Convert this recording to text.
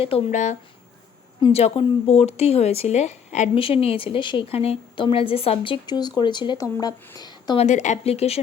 তোমরা যখন ভর্তি হয়েছিলে, অ্যাডমিশন নিয়েছিলে, সেইখানে তোমরা যে সাবজেক্ট চুজ করেছিলে, তোমরা তোমাদের অ্যাপ্লিকেশন।